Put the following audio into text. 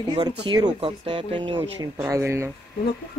Квартиру, как-то это не очень правильно.